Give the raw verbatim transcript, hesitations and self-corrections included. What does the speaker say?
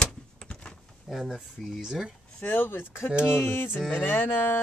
And the freezer. Filled with cookies and bananas.